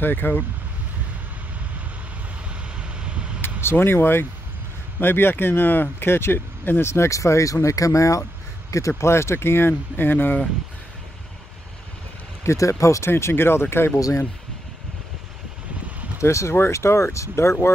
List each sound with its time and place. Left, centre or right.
0.0 s speech: left
2.8 s vehicle: centre
3.8 s speech: left
6.9 s speech: left
12.4 s speech: left
13.9 s speech: left
16.2 s speech: left